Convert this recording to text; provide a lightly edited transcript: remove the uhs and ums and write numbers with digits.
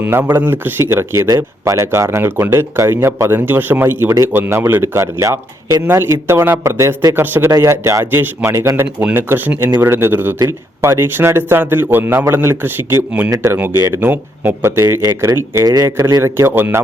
ഒന്നാം വിള നെൽകൃഷി ഇറക്കിയത്. പല കാരണങ്ങൾ കൊണ്ട് കഴിഞ്ഞ 15 വർഷമായി ഇവിടെ ഒന്നാം വിള എടുക്കാറില്ല. എന്നാൽ ഇത്തവണ പ്രദേശത്തെ കർഷകരായ രാജേഷ്, മണികണ്ഠൻ, ഉണ്ണികൃഷ്ണൻ എന്നിവരുടെ നേതൃത്വത്തിൽ പരീക്ഷണാടിസ്ഥാനത്തിൽ ഒന്നാം വിള നെൽകൃഷിക്ക് മുന്നിട്ടിറങ്ങുകയായിരുന്നു. 37 ഏക്കറിൽ 7 ഏക്കറിൽ ഇറക്കിയ ഒന്നാം